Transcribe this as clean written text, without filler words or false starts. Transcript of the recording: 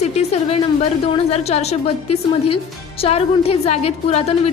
City survey number 2432 मधील 4 गुंठे जागेत पुरातन.